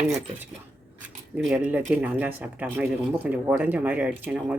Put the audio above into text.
எடுத்து வச்சுக்கலாம். இது எல்லாத்தையும் நான் தான் சாப்பிட்டாங்க. இது ரொம்ப கொஞ்சம் உடஞ்ச மாதிரி ஆகிடுச்சு. நான்.